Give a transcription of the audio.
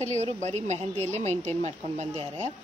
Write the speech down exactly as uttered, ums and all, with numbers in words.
ಇವರು ಬರೀ ಮೆಹಂದಿಯಲ್ಲೇ ಮೇಂಟೈನ್ ಮಾಡ್ಕೊಂಡು ಬಂದಿದ್ದಾರೆ.